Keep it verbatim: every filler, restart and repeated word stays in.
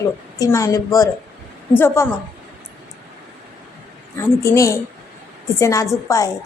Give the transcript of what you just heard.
ती म्हणाली, बरं, झोपा मग. आणि तिने तिचे नाजूक पाय.